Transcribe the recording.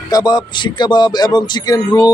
কাবাব, শিক কাবাব এবং chicken roll.